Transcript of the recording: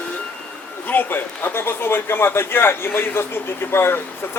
Группы от областного военкомата я и мои заступники по социальному.